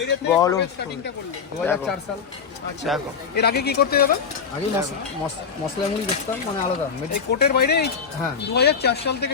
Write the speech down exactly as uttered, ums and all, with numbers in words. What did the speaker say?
বহরমপুর। দু হাজার চার সাল। দেখো। এর আগে কি করতে দাদা? আগে মশলা মুড়ি বেচতাম, মানে আলাদা। এই কোর্টের বাইরে এই হ্যাঁ। দু হাজার চার সাল থেকে।